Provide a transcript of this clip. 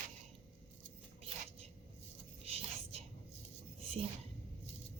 5, 6, 7.